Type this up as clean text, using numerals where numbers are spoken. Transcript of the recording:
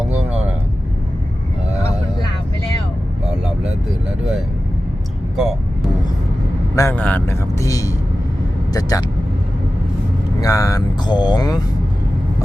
ง่วงนอนอ่ะ เอาหลับไปแล้ว เราหลับแล้วตื่นแล้วด้วย ก็ หน้างานนะครับที่ จะจัด งานของ